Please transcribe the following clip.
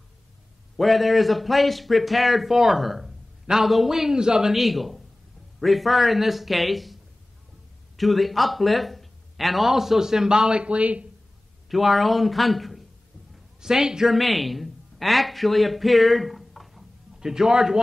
Where there is a place prepared for her. Now, the wings of an eagle refer in this case to the uplift and also symbolically to our own country. Saint Germain actually appeared to George.